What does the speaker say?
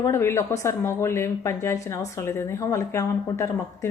కూడా వీళ్ళు ఒక్కోసారి మగవాళ్ళు ఏం పని చేయాల్సిన అవసరం లేదు. ఎందుకంటే వాళ్ళకి ఏమనుకుంటారు, మాకు.